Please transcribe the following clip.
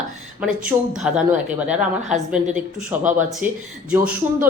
মানে চোখ ধাঁধানো একেবারে। আর আমার হাজব্যান্ডের একটু স্বভাব আছে যে ও সুন্দর।